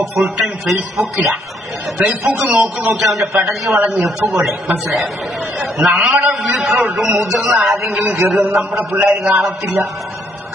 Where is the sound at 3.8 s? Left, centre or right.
Right.